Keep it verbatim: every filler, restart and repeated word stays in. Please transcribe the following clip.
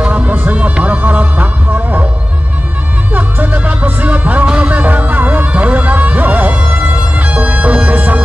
Prabu Singa Barokara Bangkara. Wujude Prabu Singa Barokara Mega Daya Kadya.